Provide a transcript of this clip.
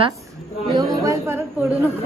यो mobile परत फोडू नको.